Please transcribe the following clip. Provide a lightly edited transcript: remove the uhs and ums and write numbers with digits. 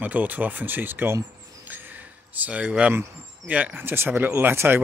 My daughter off and she's gone. So yeah, just have a little latte.